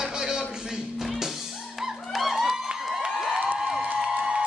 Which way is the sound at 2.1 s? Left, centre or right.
Centre.